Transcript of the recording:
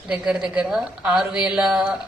దగ్గర దగ్గర 6,000.